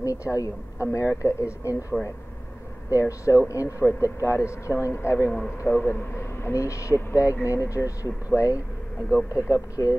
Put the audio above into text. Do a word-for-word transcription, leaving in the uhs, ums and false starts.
Me tell you, America is in for it. They are so in for it that God is killing everyone with COVID. And these shitbag managers who play and go pick up kids.